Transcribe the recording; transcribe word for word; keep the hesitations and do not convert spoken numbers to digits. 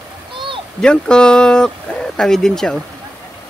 Jungkook! Ah, tawid din siya oh.